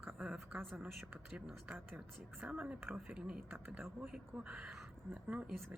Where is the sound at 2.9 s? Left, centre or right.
Centre.